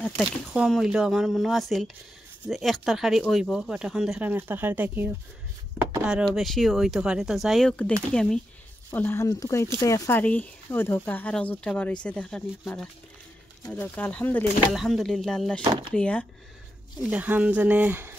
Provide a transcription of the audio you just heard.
থাকি কম অইলো। আমার মনো আছিল যে এক তরকারি অইবো, বাট এখন দেখরাম এক তরকারি থাকি আরও বেশি অইতো পারে। তো যাই হোক, দেখি আমি ওলাখান তুকাই তুকাইয়া পারি। ওই দেখউক্কা, আরো জুতটা বার অইছে, দেখরানি আপনারা। ওই দেখউক্কা, আলহামদুলিল্লাহ, আলহামদুলিল্লাহ, আল্লাহ শুক্রিয়া। ইলাখান যেনে।